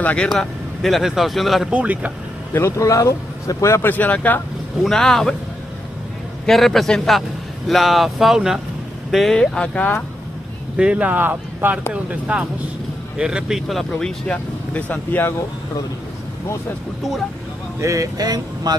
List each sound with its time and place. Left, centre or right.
0.0 s speech: centre
0.3 s a man's voice: centre
1.7 s speech: centre
2.5 s speech: left
3.8 s speech: left
4.8 s a man's voice: centre
6.4 s a man's voice: centre
10.8 s speech: centre
11.9 s speech: centre; by 15.2 s left
17.7 s speech: right